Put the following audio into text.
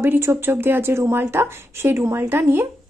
ছোপ ছোপ দেওয়া যে রুমালটা, সেই রুমালটা নিয়ে।